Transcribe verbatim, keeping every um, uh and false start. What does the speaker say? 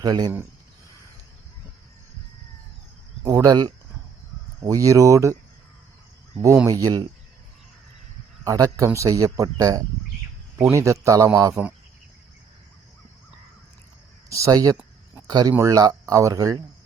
அவர்களின் உடல் உயிரோடு பூமியில் அடக்கம் செய்யப்பட்ட புனித தலமாகும். சையத் கரிமுல்லா அவர்கள்.